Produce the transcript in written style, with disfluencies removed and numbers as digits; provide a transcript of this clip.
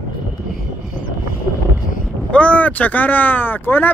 ओ चकारा कौन है?